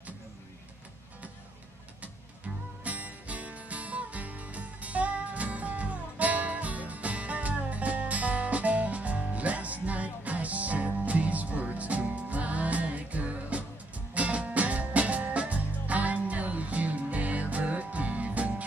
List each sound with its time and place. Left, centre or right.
2.8 s music: right